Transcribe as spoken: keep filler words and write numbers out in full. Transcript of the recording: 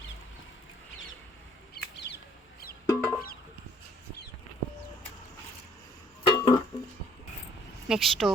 Next.